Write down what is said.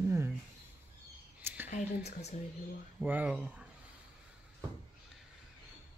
Iron छ। Wow.